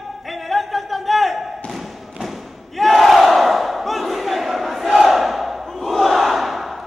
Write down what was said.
General Santander. ¡Dios! ¡Música y formación! ¡Cuba!